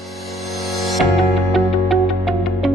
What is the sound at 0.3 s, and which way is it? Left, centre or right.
Music, centre.